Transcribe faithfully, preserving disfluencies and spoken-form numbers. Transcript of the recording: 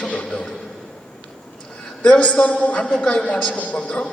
ದೊಡ್ಡವರು. ದೇವಸ್ಥಾನಕ್ಕೆ ಹೋಗಿ ಹಣ್ಣು ಕಾಯಿ ಮಾಡಿಸ್ಕೊಂಡು ಬಂದರು.